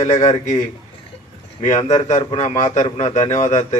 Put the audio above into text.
MLA గారికి మీ అందరి తరపున మా తరపున ధన్యవాదాలు.